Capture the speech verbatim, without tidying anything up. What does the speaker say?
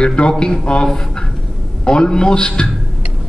We are talking of almost.